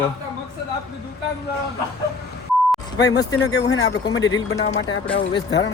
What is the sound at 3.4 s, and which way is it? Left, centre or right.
Speech, left.